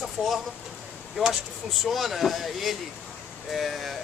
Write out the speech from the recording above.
Forma. Eu acho que funciona, ele.